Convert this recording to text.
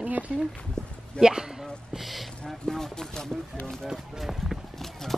Here too? Yeah. Half an hour, 45 minutes ago in Dad's truck.